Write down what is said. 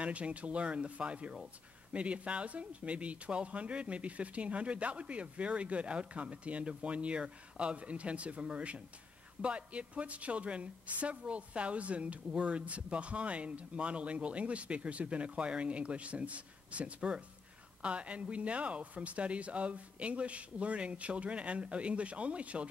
Managing to learn, the 5-year-olds? Maybe 1,000, maybe 1,200, maybe 1,500. That would be a very good outcome at the end of 1 year of intensive immersion. But it puts children several thousand words behind monolingual English speakers who've been acquiring English since birth. And we know from studies of English learning children and English-only children.